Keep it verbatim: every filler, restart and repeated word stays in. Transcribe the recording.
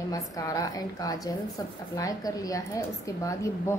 Mascara and काजल सब apply कर लिया है। उसके बाद ये बहुत।